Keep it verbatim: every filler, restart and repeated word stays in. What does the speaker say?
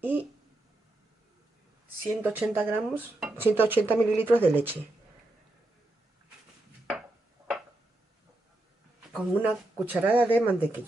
Y ciento ochenta gramos, ciento ochenta mililitros de leche. Con una cucharada de mantequilla.